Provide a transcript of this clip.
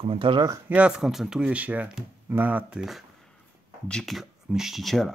Komentarzach. Ja skoncentruję się na tych dzikich mścicielach.